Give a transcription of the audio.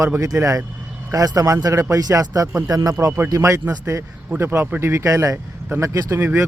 बघितलेले आहेत. काय असतं, माणसाकडे पैसे असतात पण त्यांना प्रॉपर्टी माहीत नसते कुठे प्रॉपर्टी विकायला आहे. तर नक्कीच तुम्ही विवेक.